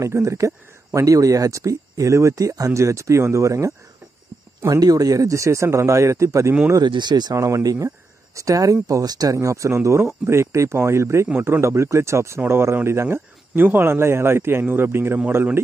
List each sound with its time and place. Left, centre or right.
0.0 s speech: right
4.7 s speech: right
6.8 s speech: right
7.3 s speech: right
8.8 s a man's voice: right
11.3 s a man's voice: right
11.6 s a man's voice: right